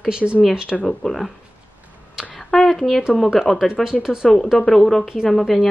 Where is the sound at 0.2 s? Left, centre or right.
Centre.